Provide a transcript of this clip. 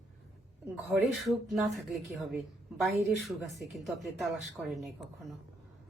ঘরে সুখ না থাকলে কি হবে, বাইরে সুখ আছে, কিন্তু আপনি তালাশ করেন নাই কখনো।